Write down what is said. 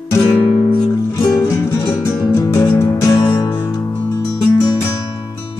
(no speech)